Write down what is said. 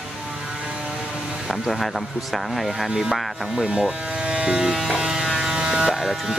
8 giờ 25 phút sáng ngày 23 tháng 11 thì hiện tại là chúng